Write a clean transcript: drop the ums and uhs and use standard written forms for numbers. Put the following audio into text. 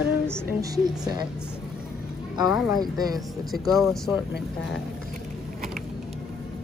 And sheet sets. Oh, I like this, the to-go assortment pack.